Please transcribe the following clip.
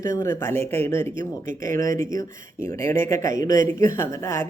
പറയും, തലയിൽ കൈയിടുമായിരിക്കും, മൂക്കിൽ കൈയിടുമായിരിക്കും, ഇവിടെ ഇവിടെയൊക്കെ കൈയിടുമായിരിക്കും. എന്നിട്ട് ആകെ.